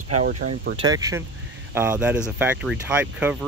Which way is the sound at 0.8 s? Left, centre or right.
Centre.